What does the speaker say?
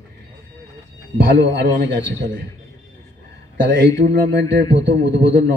ভালো আরও অনেক আছে। তাহলে এই টুর্নামেন্টের প্রথম উদ্বোধন।